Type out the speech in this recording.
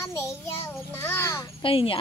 Koj nyiam.